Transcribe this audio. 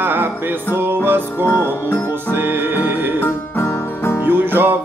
Pessoas como você. E o jovem.